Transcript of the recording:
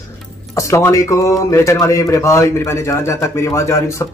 अस्सलाम वालेकुम मेरे चैनल वाले, मेरे भाई, मेरी बहनें, जहाँ जहाँ तक मेरी आवाज़ जा रही है सब।